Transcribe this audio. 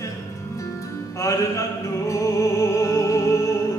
I did not know.